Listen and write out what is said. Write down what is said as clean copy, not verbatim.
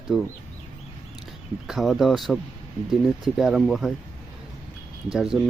তো খাওয়া দাওয়া সব দিনের থেকে আরম্ভ হয়, যার জন্য।